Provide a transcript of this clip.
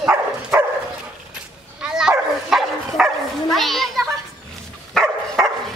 I like.